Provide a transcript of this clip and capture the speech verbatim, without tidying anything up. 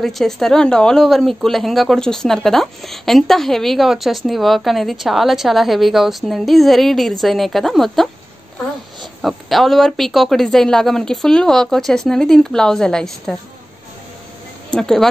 ఇచ్చేస్తారు. And all over మీకు లెహెంగా కూడా చూస్తున్నారు కదా, ఎంత హెవీగా వచ్చేస్తుంది వర్క్ అనేది, చాలా చాలా హెవీగా వస్తుందండి. జరీ డిజైనే కదా మొత్తం. Okay, all over peacock design లాగా మనకి ఫుల్ వర్క్ వచ్చేసిందండి. దీనికి బ్లౌజ్ ఎలా ఇస్తారు? ఓకే.